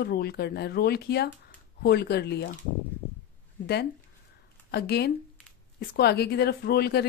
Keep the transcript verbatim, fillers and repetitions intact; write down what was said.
Role करना है। Role किया, होल्ड कर लिया, then again इसको आगे की तरफ रोल करें।